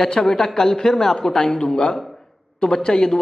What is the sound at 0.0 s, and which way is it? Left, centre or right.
A man's voice, centre.